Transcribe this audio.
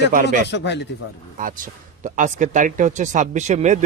পারবে। দর্শক ভাই নিতে পারবে। আচ্ছা, তো আজকের তারিখটা হচ্ছে 26শে মে।